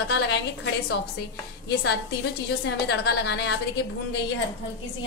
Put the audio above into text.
तड़का लगाएंगे खड़े सौंफ से। ये सारी तीनों चीज़ों से हमें तड़का लगाना है। यहाँ पे देखिए भून गई है हल्की सी।